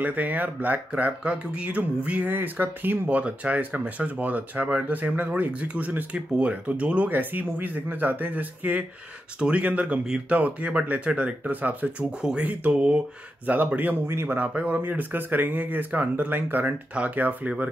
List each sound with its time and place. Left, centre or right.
0.0 s speech: right
12.2 s speech: centre
14.0 s speech: right
14.5 s speech: centre